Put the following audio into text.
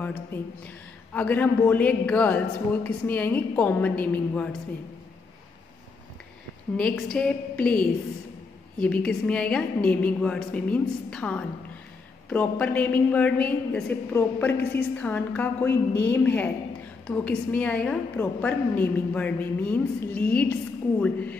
Words में। अगर हम बोले गर्ल्स, वो किस में आएंगे? Common naming words में। नेक्स्ट है प्लेस, ये भी किस में आएगा? नेमिंग वर्ड्स में, मीन्स स्थान। Proper naming word में, जैसे प्रॉपर किसी स्थान का कोई नेम है तो वो किस में आएगा? Proper naming word में, means lead school.